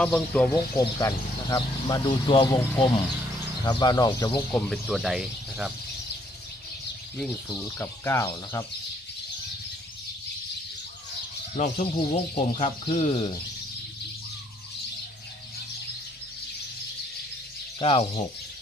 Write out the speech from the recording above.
มาเบิ่งตัววงกลมกันนะครับ มาดูตัววงกลมนะครับ ว่าน้องจะวงกลมเป็นตัวใดนะครับ วิ่ง0กับ9นะครับ น้องชมพู่วงกลมครับคือ 96